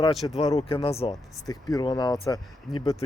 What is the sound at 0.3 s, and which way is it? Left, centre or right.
Speech, centre.